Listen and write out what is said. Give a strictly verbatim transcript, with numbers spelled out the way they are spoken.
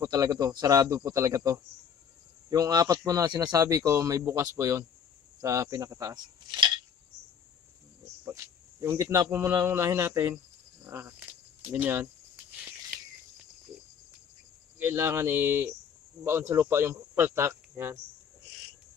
Po talaga to, sarado po talaga to. Yung apat po na sinasabi ko, may bukas po yon sa pinakataas. Yung gitna po muna unahin natin. Ah, ganyan. Kailangan i-baon sa lupa yung paltak. Yan.